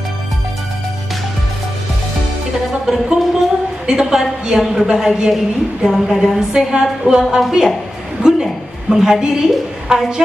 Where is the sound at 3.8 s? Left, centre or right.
Centre.